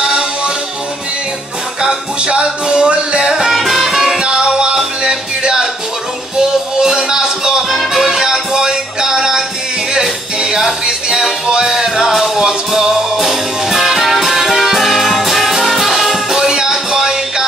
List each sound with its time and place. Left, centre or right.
1.8 s music: centre
3.5 s music: centre
4.2 s music: right
10.4 s music: centre